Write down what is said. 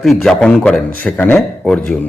যাপন করেন সেখানে অর্জুন।